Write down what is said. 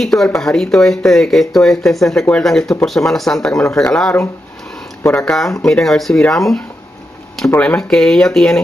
El pajarito este de que esto este, se recuerdan que esto es por Semana Santa que me lo regalaron. Por acá, miren a ver si viramos. El problema es que ella tiene.